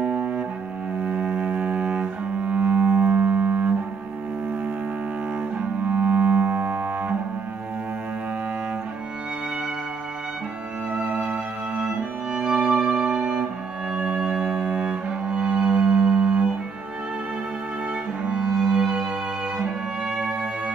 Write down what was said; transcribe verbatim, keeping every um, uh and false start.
(no speech)